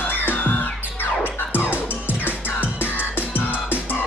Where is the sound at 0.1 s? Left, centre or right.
Left.